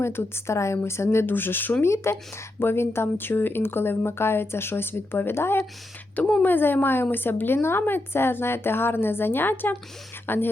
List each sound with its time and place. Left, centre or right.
0.0 s speech: left
0.4 s a woman's voice: left
1.3 s speech: left
1.8 s speech: left
6.1 s speech: left
6.4 s speech: left